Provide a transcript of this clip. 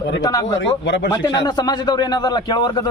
Return ಆಗ್ಬೇಕು. ಮತ್ತೆ ನನ್ನ ಸಮಾಜದವ್ರು ಏನಾದಲ್ಲ ಕೆಳವರ್ಗದವ್ರು.